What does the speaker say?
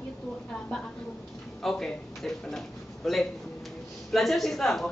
Itu Mbak aku. Oke, sip, benar. Boleh. Belajar sistem.